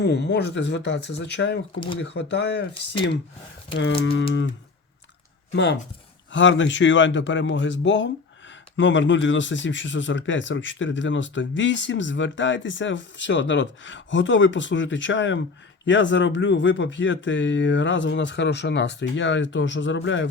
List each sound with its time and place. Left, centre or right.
0.0 s speech: left
3.8 s speech: left
5.5 s speech: left